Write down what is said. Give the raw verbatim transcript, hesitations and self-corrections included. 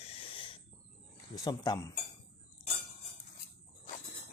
คือส้มตำ